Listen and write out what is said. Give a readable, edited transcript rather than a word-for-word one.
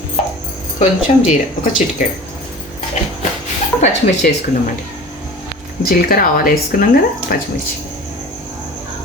కొంచెం జీరా, ఒక చిటికెడు. పచ్చిమిర్చి వేసుకుందామండి. జీలకర్ర ఆవాలు వేసుకున్నాం కదా, పచ్చిమిర్చి.